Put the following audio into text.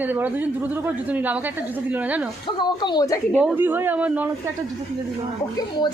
ওরা দুজন দুটো দুটো করে জুতো নিল, আমাকে একটা জুতো দিল না জানো। ওকে মোজা কিনে বৌদি হয়ে আমার ননদকে একটা জুতো কিনে দিল না। ওকে।